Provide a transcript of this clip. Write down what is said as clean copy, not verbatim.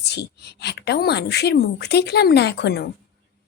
একটাও মানুষের মুখ দেখলাম না এখনো।